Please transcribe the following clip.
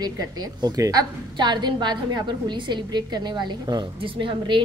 करते हैं। अब 4 दिन बाद हम यहाँ पर होली सेलिब्रेट करने वाले हैं, जिसमें हम रेन।